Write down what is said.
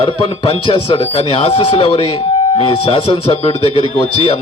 అర్పణ పనిచేస్తాడు. కానీ ఆశీస్సులు ఎవరి? మీ శాసనసభ్యుడి దగ్గరికి వచ్చి.